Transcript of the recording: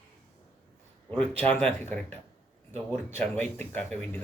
ஒரு சான் தான் இருக்குது கரெக்டாக. இந்த ஒரு சான் வயிற்றுக்காக வேண்டி.